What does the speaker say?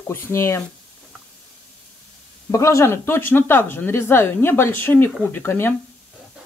Вкуснее. Баклажаны точно так же нарезаю небольшими кубиками.